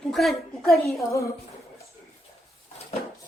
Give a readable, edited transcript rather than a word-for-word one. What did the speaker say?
Bukan, bukan.